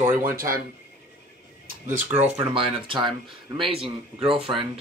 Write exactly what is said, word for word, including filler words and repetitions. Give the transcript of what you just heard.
Story one time, this girlfriend of mine at the time, an amazing girlfriend.